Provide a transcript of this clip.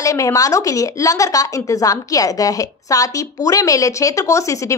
मेहमानों के लिए लंगर का इंतजाम किया गया है। साथ ही पूरे मेले क्षेत्र को सीसीटीवी।